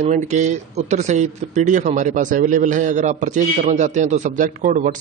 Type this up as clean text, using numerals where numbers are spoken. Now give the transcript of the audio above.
Assignment के उत्तर सहित PDF हमारे पास अवेलेबल है। अगर आप परचेज करना चाहते हैं तो सब्जेक्ट कोड।